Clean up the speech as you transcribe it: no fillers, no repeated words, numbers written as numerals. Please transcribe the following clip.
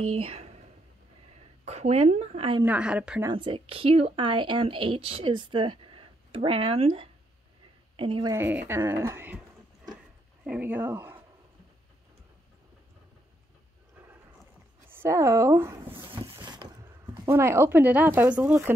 The Quimh, I'm not how to pronounce it. Qimh is the brand. Anyway, there we go. So when I opened it up, I was a little